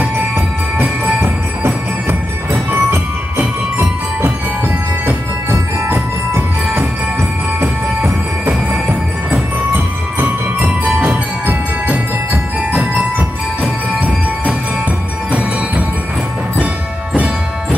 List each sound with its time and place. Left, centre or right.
0.7 s music: right
2.0 s music: right
5.0 s music: right
10.1 s music: right
13.9 s music: right